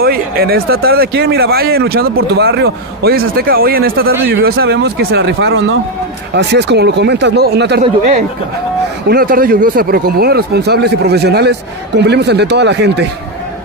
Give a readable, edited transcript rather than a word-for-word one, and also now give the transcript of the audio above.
Hoy, en esta tarde aquí en Miravalle, luchando por tu barrio. Oye, Azteca, hoy en esta tarde lluviosa vemos que se la rifaron, ¿no? Así es como lo comentas, ¿no? Una tarde lluviosa, pero como buenos responsables y profesionales cumplimos ante toda la gente.